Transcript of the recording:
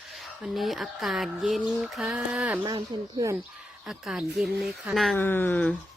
วันนี้อากาศเย็นค่ะมาเพื่อนๆ อากาศเย็นเลยค่ะ นั่ง